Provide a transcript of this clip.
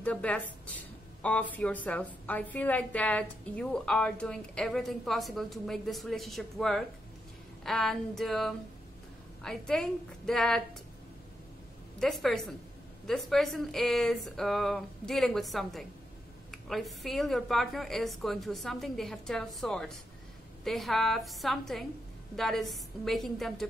The best of yourself. I feel like that you are doing everything possible to make this relationship work, and I think that this person is dealing with something. I feel your partner is going through something. They have Ten of Swords. They have something that is making them